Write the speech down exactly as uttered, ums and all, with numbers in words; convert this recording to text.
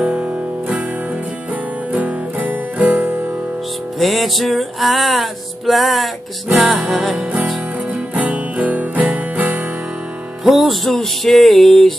She paints her eyes as black as night, pulls those shades.